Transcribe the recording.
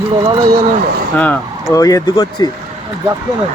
ఓ ఎద్దుకొచ్చి.